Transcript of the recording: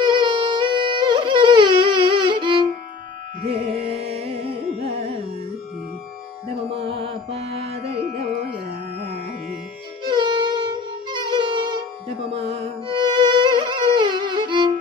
Deva. Da pa ma pa da ni da ma ga re. Da pa ma.